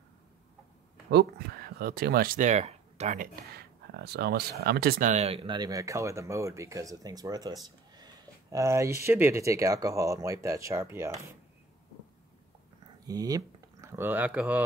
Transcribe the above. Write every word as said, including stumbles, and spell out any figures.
Oop, a little too much there. Darn it. I was almost, I'm just not, not even gonna color the mode because the thing's worthless. Uh, you should be able to take alcohol and wipe that Sharpie off. Yep. A little alcohol.